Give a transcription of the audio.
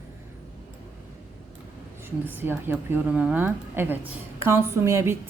Şimdi siyah yapıyorum hemen. Evet. Kansumia bitti.